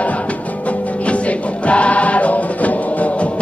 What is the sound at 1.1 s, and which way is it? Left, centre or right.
Music, left.